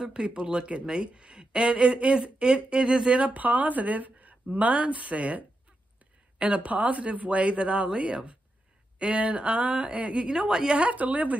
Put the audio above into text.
People look at me, and it is in a positive mindset and a positive way that I live. And you know what? You have to live with